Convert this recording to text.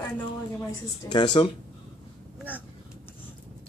Are no longer my sister. Can I have some? No.